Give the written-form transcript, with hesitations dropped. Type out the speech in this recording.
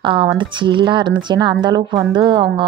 வந்து சில்லாக இருந்துச்சு. ஏன்னா அந்தளவுக்கு வந்து அவங்க.